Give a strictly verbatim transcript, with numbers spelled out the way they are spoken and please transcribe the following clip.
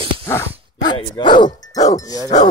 You got your gun? Yeah, I got.